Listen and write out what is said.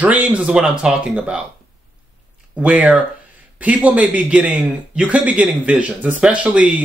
Dreams is what I'm talking about, where people may be getting, you could be getting visions, especially